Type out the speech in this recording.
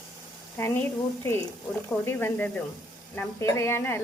தண்ணீர் ஊற்றி ஒரு கொதி வந்ததும் நம் தேவையான